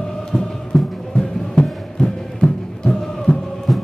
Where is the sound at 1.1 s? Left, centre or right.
Left.